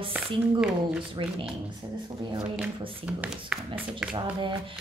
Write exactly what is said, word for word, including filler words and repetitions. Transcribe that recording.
Singles reading. So this will be a reading for singles. What messages are there?